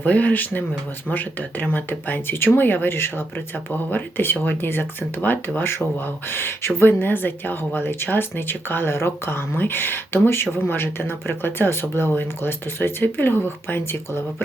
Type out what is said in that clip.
Виграшним, і ви зможете отримати пенсію. Чому я вирішила про це поговорити сьогодні і заакцентувати вашу увагу, щоб ви не затягували час, не чекали роками, тому що ви можете, наприклад, це особливо інколи стосується пільгових пенсій, коли ви